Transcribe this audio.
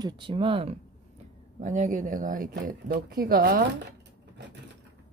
좋지만 만약에 내가 이렇게 넣기가.